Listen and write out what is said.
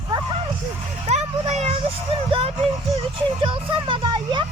Bakar mısınız? Ben burada yarıştım. Dördüncü, üçüncü olsam madalya.